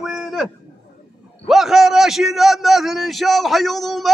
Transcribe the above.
Waxxa Racid ama tnca uḥyuḍ.